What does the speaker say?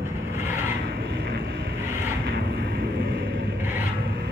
(no speech)